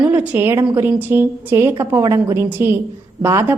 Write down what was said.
పనులు చేయడం గురించి, చేయకపోవడం గురించి బాధ.